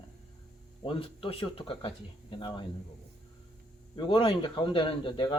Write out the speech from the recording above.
온습도 CO2 값까지 이렇게 나와 있는 거고, 요거는 이제 가운데는 이제 내가.